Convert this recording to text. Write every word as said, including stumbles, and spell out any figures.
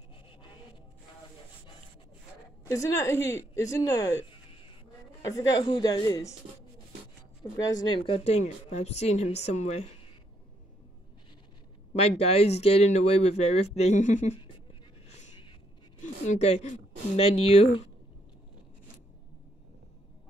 Isn't that he? Isn't that? I forgot who that is. I forgot his name. God dang it. I've seen him somewhere. My guy's getting away with everything. Okay, menu.